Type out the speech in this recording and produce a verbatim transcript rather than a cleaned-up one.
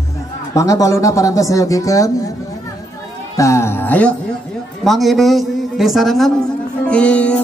Mangga baluna parantos sayogikeun. Tah, ayo Mang Ibi disarengan.